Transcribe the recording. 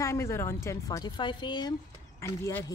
Time is around 10:45 a.m. and we are here.